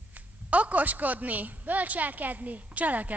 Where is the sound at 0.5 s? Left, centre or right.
Right.